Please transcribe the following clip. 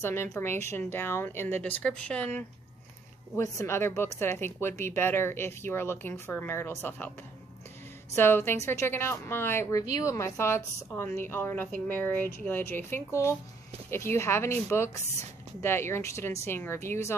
Some information down in the description with some other books that I think would be better if you are looking for marital self-help. So thanks for checking out my review and my thoughts on the All or Nothing Marriage, Eli J. Finkel. If you have any books that you're interested in seeing reviews